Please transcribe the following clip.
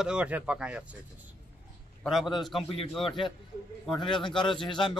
8 رٮ۪تھ پَکان یَتھ سۭتۍ حظ۔ برابر حظ کَمپٕلیٖٹ 8 رٮ۪تھ۔ 8 رٮ۪تَن کر حظ ژٕ حِساب۔